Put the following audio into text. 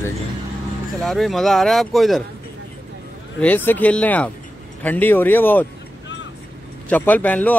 चला रहे, मज़ा आ रहा है आपको इधर? रेत से खेल रहे हैं आप, ठंडी हो रही है बहुत, चप्पल पहन लो।